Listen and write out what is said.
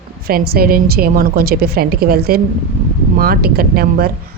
Front side నుంచి ఏమో అనుకొని చెప్పి ఫ్రంట్కి వెళ్తే మా టికెట్ నెంబర్.